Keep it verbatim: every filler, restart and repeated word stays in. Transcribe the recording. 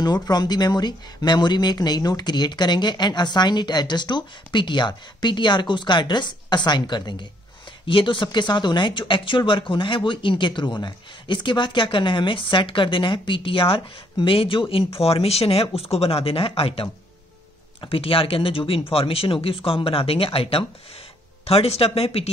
Node from the memory, memory में एक नई नोड क्रिएट करेंगे and assign it address to P T R, P T R को उसका एड्रेस assign कर देंगे। ये तो सबके साथ होना है, जो एक्चुअल वर्क होना है वो इनके थ्रू होना है। इसके बाद क्या करना है, हमें सेट कर देना है पीटीआर में जो इंफॉर्मेशन है उसको बना देना है आइटम। पीटीआर के अंदर जो भी इंफॉर्मेशन होगी उसको हम बना देंगे item. Third step में पीटीआर।